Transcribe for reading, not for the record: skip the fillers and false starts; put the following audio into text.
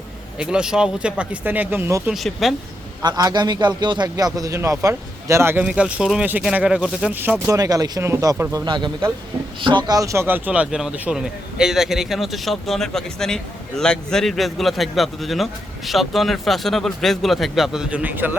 এগুলো সব হচ্ছে পাকিস্তানি একদম নতুন শিপমেন্ট। আর আগামীকালকেও থাকবে আপনাদের জন্য অফার। যারা আগামীকাল শোরুমে এসে কেনাকাটা করতে চান, সব ধরনের কালেকশনের মধ্যে অফার পাবেন। আগামীকাল সকাল সকাল চলে আসবেন আমাদের শোরুমে। এই যে দেখেন, এখানে হচ্ছে সব ধরনের পাকিস্তানি লাক্সারি ড্রেসগুলো থাকবে আপনাদের জন্য, সব ধরনের ফ্যাশনেবল ড্রেসগুলো থাকবে আপনাদের জন্য ইনশাল্লাহ।